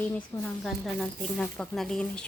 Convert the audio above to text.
Linis ko ng ganda ng tingnan pag nalinis.